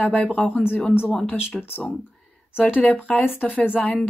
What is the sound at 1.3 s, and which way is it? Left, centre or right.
Speech, left.